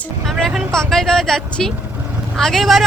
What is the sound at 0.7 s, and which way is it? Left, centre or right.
Speech, centre.